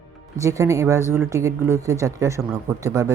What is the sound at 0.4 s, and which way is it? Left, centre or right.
Speech, centre.